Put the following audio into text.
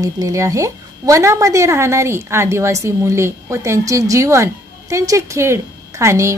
सांगितलेले आहे. वनामध्ये राहणारी आदिवासी मुले व त्यांचे जीवन, त्यांचे खेळ, खाणे.